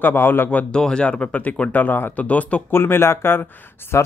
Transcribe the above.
का भाव लगभग 2000 रुपये प्रति क्विंटल रहा। तो दोस्तों कुल मिलाकर।